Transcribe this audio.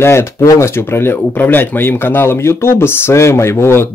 Полностью управлять моим каналом YouTube с моего